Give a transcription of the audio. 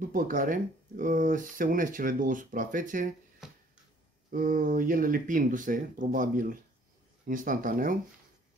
După care se unesc cele două suprafețe, ele lipindu-se probabil instantaneu.